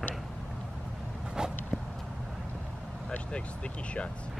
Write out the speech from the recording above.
Hashtag sticky shots.